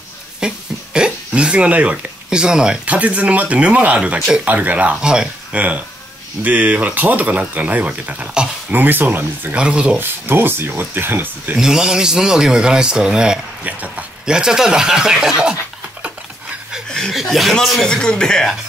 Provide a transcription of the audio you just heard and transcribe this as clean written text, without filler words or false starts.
え？水がないわけ。水がない。立沼って沼があるだけあるから。はい。うん。で、ほら、川とかなんかがないわけだから。飲めそうな水が。なるほど。どうしようって話で。沼の水飲むわけにもいかないですからね。やっちゃった。やっちゃったんだ。沼の水汲んで。